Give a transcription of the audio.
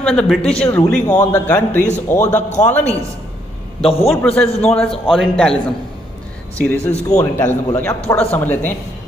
When the British are ruling on the countries or the colonies, the whole process is known as Orientalism. Seriously, इसको Orientalism बोला गया। आप थोड़ा समझ लेते हैं।